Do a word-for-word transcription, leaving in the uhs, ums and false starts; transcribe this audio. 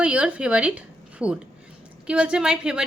Your favourite food. কী বলছে? My favourite.